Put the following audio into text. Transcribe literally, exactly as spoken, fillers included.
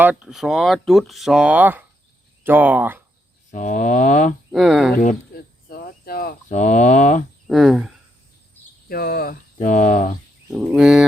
สอจุดสอ จอ สอ เออ จุด จุดสอจอ สอ เออ จอ จอ แม่